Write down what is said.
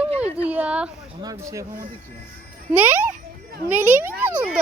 Muydu ya? Onlar bir şey yapamadı ki. Ne? Meleğimin yanında.